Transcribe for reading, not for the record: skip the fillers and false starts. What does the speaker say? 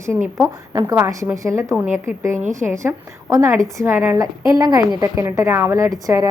ഇനിയിപ്പോൾ നമുക്ക് വാഷിംഗ് മെഷീനിൽ തുണിയൊക്കെ ഇട്ട് കഴിഞ്ഞ ശേഷം ഒന്ന് അടിച്ചു വരാനുള്ള എല്ലാം കഴിഞ്ഞിട്ടൊക്കെയാണ് കേട്ടോ രാവിലെ അടിച്ചു വരാ.